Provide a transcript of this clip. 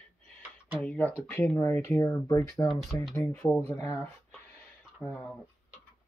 Now you got the pin right here, breaks down the same thing, folds in half.